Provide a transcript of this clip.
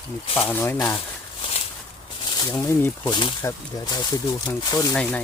มีป่าน้อยนา ยังไม่มีผลครับ เดี๋ยวเราไปดูทางต้นใน